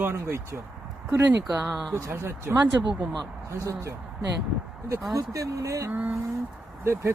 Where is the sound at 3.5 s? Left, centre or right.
Right.